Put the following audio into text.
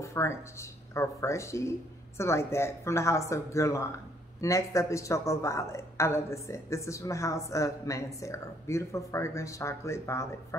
French or Freshie, something like that, from the house of Guerlain. Next up is Choco Violet. I love this scent. This is from the house of Mancera. Beautiful fragrance, chocolate violet.